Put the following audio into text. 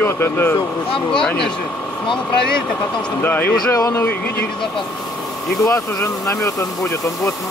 Это Самое главное же, самому проверить, а потом, чтобы да, и уже он и глаз уже наметан будет, он будет.